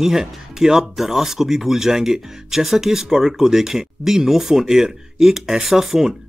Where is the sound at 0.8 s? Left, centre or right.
Centre.